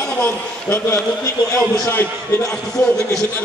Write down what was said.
Man, dat moet Nico Elbers zijn. In de achtervolging is het.